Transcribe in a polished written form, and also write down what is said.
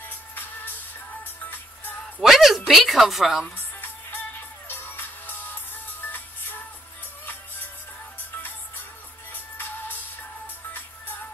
Where does B come from?